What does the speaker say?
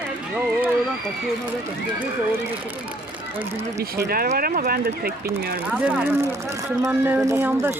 Ya o öğlen kaçıyor, ona kaçıyor. Neyse oraya Bir şeyler var ama ben de pek bilmiyorum. Bir de bizim firmanın evinin yanında.